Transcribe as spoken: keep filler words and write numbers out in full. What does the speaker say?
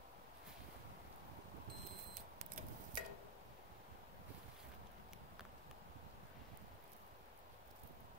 (no speech)